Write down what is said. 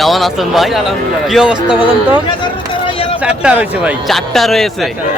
কেমন আছেন ভাই? কি অবস্থা বলেন তো? চারটা রয়েছে ভাই। চারটা রয়েছে।